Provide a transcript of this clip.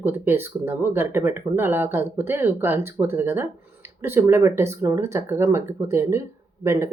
కుదిపేసుకుందాము. గరిటె పెట్టకుండా అలా కదిపితే కలిసిపోతుంది కదా. ఇప్పుడు సిమ్లో పెట్టేసుకున్నప్పుడు చక్కగా మగ్గిపోతాయండి.